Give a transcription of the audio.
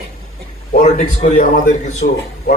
Politics করি, আমাদের কিছু।